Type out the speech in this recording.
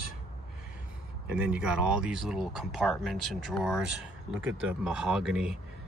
And then you got all these little compartments and drawers. Look at the mahogany.